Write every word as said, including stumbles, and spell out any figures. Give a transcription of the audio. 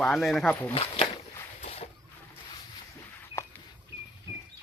วานเลยนะครับผม